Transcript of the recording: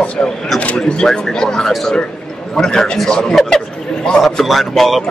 do movies with white people, and then I started here. So I don't know. I'll have to line them all up.